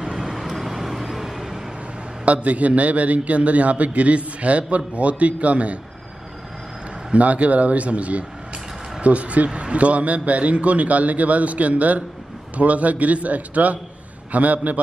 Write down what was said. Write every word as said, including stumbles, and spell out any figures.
अब देखिए नए बैरिंग के अंदर यहाँ पे ग्रीस है पर बहुत ही कम है, ना के बराबर ही समझिए। तो सिर्फ तो हमें बैरिंग को निकालने के बाद उसके अंदर थोड़ा सा ग्रीस एक्स्ट्रा हमें अपने पास।